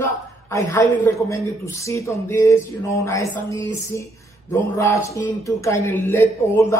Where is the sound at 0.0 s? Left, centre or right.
Centre.